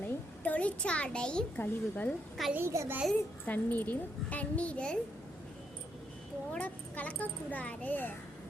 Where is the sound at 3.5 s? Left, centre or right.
Left.